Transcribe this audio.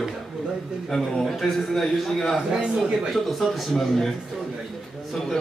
大切な友人がちょっと去ってしまうんで、そのため。